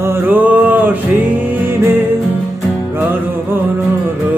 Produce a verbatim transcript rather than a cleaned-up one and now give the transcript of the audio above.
অসীমে প্রাণ মন।